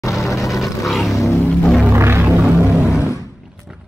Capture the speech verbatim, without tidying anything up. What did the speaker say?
(no speech)